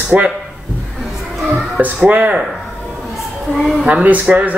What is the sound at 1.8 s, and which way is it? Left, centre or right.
Speech, right.